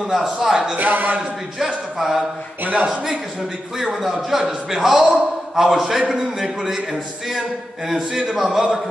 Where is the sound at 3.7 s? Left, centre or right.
Centre.